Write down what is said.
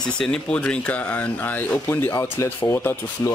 It's a nipple drinker, and I open the outlet for water to flow.